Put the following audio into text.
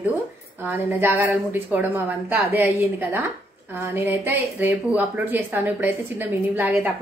నిన్న జాగారాలు ముట్టించుకోవడం అవంతా అదే అయ్యింది కదా. నేనైతే రేపు అప్లోడ్ చేస్తాను. ఇప్పుడైతే చిన్న మినీ వ్లాగ్ అయితే.